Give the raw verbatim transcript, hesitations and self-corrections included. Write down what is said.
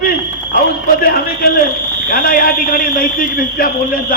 हाऊसमध्ये आम्ही केले. त्यांना या ठिकाणी नैतिकरित्या बोलण्याचा.